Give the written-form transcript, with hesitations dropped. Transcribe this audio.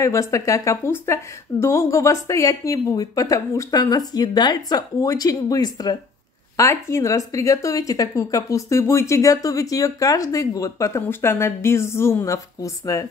У вас такая капуста долго у вас стоять не будет, потому что она съедается очень быстро. Один раз приготовите такую капусту и будете готовить ее каждый год, потому что она безумно вкусная.